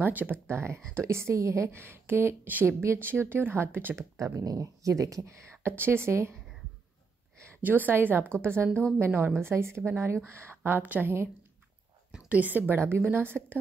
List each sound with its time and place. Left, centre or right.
0.0 s speech: right
0.5 s speech: right
4.2 s speech: right
5.6 s speech: right
7.6 s speech: right
10.8 s speech: right
12.3 s a woman's voice: right
12.7 s speech: right